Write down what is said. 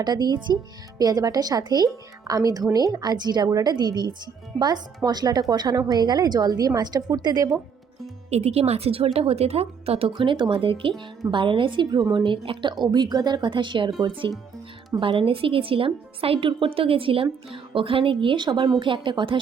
বাটা দিয়েছি। পেঁয়াজ বাটার সাথেই আমি ধনে আর জিরা গুঁড়াটা দিয়ে দিয়েছি। বাস, মশলাটা কষানো হয়ে গেলে জল দিয়ে মাছটা ফুটতে দেবো। এদিকে মাছের ঝোলটা হতে থাক, ততক্ষণে তোমাদেরকে বারাণসী ভ্রমণের একটা অভিজ্ঞতার কথা শেয়ার করছি। বারাণসী গেছিলাম, সাইড ট্যুর করতেও গেছিলাম। ওখানে গিয়ে সবার মুখে একটা কথা।